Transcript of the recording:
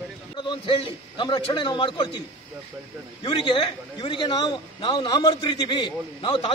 ಅಂತ ಹೇಳಿ ನಮ್ಮ ರಕ್ಷಣೆ ನಾವು ಮಾಡ್ಕೊಳ್ತೀವಿ. ಇವರಿಗೆ ನಾವು ನಾಮರ್ದ್ರಿದ್ದೀವಿ ನಾವು.